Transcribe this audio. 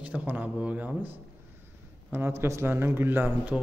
Ikkita xona обой olganmiz. Mana откос larni ham gullarini.